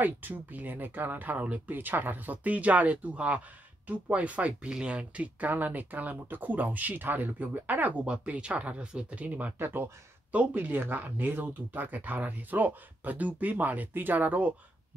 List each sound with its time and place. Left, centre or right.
0.0 s speech: right
8.0 s speech: right
9.6 s speech: right
10.3 s speech: right